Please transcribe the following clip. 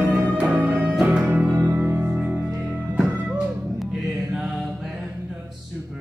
In a land of super.